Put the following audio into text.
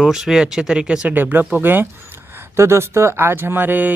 Roots भी अच्छे तरीके से डेवलप हो गए हैं। तो दोस्तों आज हमारे